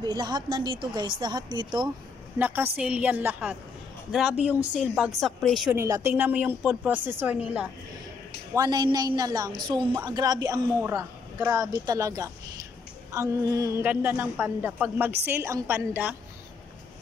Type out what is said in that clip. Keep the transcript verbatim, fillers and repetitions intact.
Lahat nandito guys, lahat dito, naka-sale yan lahat. Grabe yung sale, bagsak presyo nila. Tingnan mo yung food processor nila. one ninety-nine na lang. So, grabe ang mura. Grabe talaga. Ang ganda ng Panda. Pag mag-sale ang Panda,